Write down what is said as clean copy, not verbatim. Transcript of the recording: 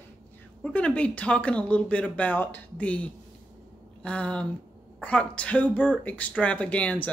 We're going to be talking a little bit about the Crocktober Extravaganza.